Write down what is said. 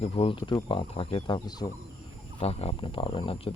ভুল ত্রুটিও থাকে তাও কিছু টাকা আপনি পাবেন। আর যদি